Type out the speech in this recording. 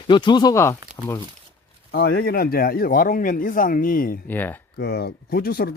요 주소가 한번. 아, 여기는 이제 와룡면 이상리 예. 그 구주소로.